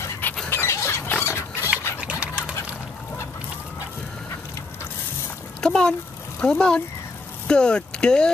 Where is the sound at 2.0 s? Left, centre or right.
Centre.